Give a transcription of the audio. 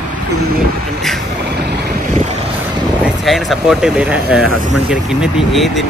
ඉතින් මේ සෑහෙන සපෝට් එක දෙන හස්බන්ඩ් කෙනෙක් ඉන්නේ. ඉතින් ඒ.